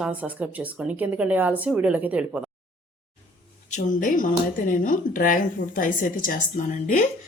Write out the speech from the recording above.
Channel subscribe చేసుకోండి. ఇంకెందుకంటే ఆలస్యం, వీడియోలోకి అయితే వెళ్ళిపోదాం. చూడండి, మనమైతే నేను dragon fruit ice అయితే చేస్తున్నానండి.